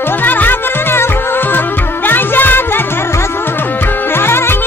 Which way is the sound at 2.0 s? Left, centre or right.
Left.